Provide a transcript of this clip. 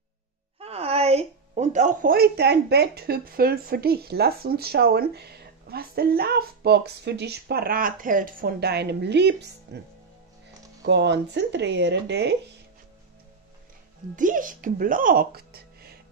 Hi, und auch heute ein Betthüpfel für dich. Lass uns schauen, was die Lovebox für dich parat hält von deinem Liebsten. Konzentriere dich. Dich geblockt.